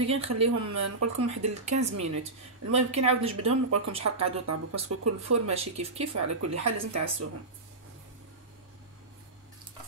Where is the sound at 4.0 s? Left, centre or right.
Right.